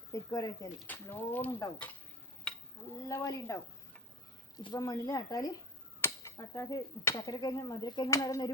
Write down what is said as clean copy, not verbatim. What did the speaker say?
ശരിക്കും വെച്ചാൽ നല്ലോണം ഉണ്ടാവും, നല്ലപോലെ ഉണ്ടാവും. ഇതിപ്പം മണ്ണിൽ നട്ടാൽ ചക്കരക്കിഴങ്ങ് മധുരക്കിഴങ്ങ് പറയുന്നൊരു.